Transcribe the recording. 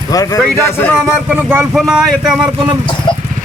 তো এটা কোনো আমার কোনো গল্প না, এটা আমার কোনো।